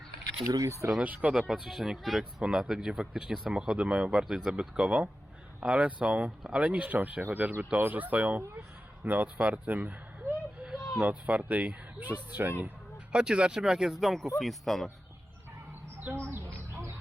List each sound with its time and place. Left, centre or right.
0.4 s speech: right
1.3 s speech: centre
2.4 s speech: centre
6.7 s speech: right
9.4 s a sound: right
11.0 s speech: right
13.1 s speech: centre